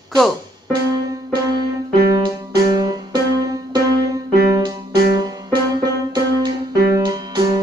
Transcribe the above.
Go.